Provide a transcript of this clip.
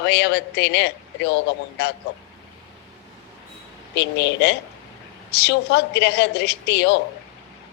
അവയവത്തിന് രോഗമുണ്ടാക്കും. പിന്നീട് ശുഭഗ്രഹ ദൃഷ്ടിയോ.